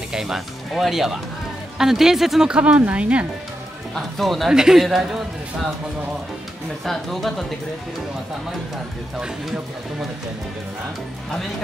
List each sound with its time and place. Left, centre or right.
0.1 s speech: centre
2.5 s speech: centre
3.9 s speech: centre
6.8 s speech: centre